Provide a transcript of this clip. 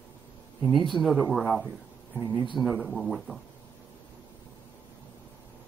He needs to know that we're out here, and he needs to know that we're with him.